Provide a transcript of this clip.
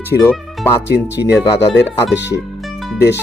ছিল প্রাচীন চীনের রাজাদের আদেশে। দেশ।